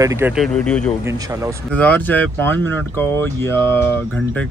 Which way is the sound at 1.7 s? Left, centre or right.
Centre.